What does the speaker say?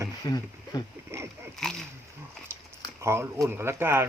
ขออุ่นกันละกัน